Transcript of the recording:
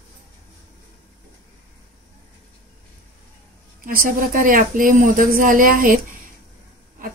अशा प्रकारे आपले मोदक झाले आहेत.